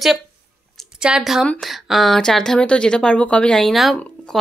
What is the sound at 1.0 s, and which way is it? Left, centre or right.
Speech, centre.